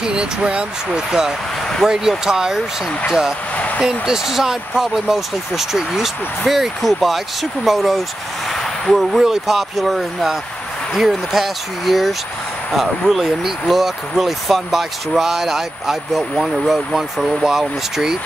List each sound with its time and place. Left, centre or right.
0.0 s speech: centre
3.5 s speech: left
3.8 s speech: centre